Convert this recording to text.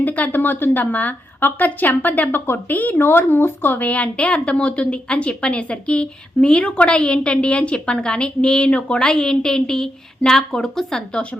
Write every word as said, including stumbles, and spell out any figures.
ఎందుకు అర్థమవుతుందమ్మా? ఒక్క చెంప దెబ్బ కొట్టి నోరు మూసుకోవే అంటే అర్థమవుతుంది అని చెప్పనేసరికి, మీరు కూడా ఏంటండి అని చెప్పాను. కానీ నేను కూడా ఏంటేంటి, నా కొడుకు సంతోషం.